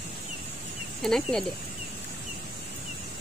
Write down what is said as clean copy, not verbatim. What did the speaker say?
Enak nggak, Dek?